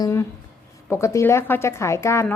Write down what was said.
ง ปกติแล้วเขาจะขายก้านเนาะ